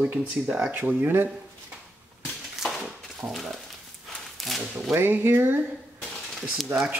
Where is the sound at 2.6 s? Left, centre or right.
Centre.